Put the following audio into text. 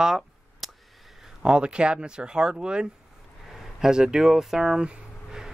All the cabinets are hardwood. Has a duotherm.